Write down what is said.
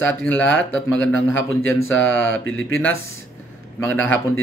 Sa ating lahat at magandang hapon dyan sa Pilipinas. Magandang hapon din.